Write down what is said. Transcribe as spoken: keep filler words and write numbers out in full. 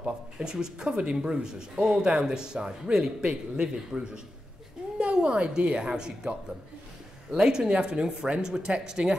Off, and she was covered in bruises all down this side, really big, livid bruises. No idea how she'd got them. Later in the afternoon, friends were texting her.